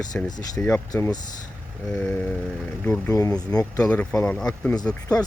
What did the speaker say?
İşte yaptığımız, durduğumuz noktaları falan aklınızda tutarsanız.